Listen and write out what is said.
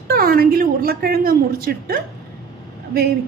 ഇഷ്ടമാണെങ്കിൽ ഉരുളക്കിഴങ്ങ് മുറിച്ചിട്ട് വേവിക്കാം.